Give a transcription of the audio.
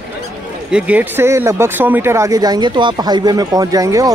ये गेट से लगभग 100 मीटर आगे जाएंगे तो आप हाईवे में पहुंच जाएंगे। और